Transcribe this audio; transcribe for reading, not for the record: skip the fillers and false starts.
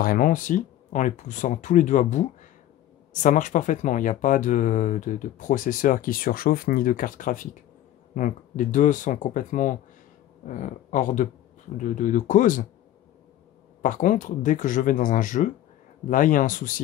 Séparément aussi, en les poussant tous les deux à bout, ça marche parfaitement. Il n'y a pas de processeur qui surchauffe ni de carte graphique. Donc les deux sont complètement hors de cause. Par contre, dès que je vais dans un jeu, là il y a un souci.